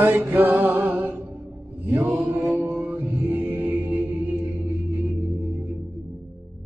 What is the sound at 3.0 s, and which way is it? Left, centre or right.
Music, right.